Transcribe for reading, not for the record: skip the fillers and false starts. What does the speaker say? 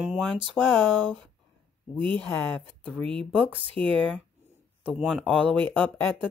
112, we have three books here. The one all the way up at the